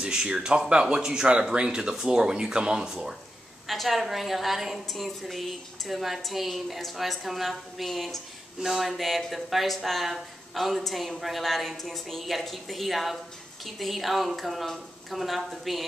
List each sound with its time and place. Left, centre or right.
0.0 s speech: centre
3.6 s speech: centre